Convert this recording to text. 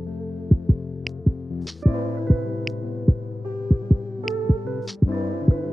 (no speech)